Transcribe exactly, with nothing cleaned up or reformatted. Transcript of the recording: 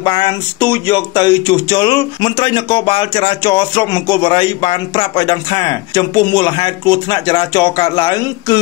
បានស្ទូចយកទៅជួសជុល។ មន្ត្រីនគរបាលចរាចរណ៍ស្រុកមង្គលបុរីបានប្រាប់ឲ្យដឹងថា ចំពោះមូលហេតុគ្រោះថ្នាក់ចរាចរណ៍កើតឡើងគឺ